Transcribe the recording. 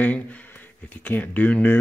If you can't do new,